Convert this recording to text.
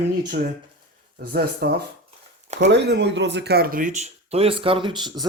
Tajemniczy zestaw. Kolejny, moi drodzy, cartridge to jest cartridge ze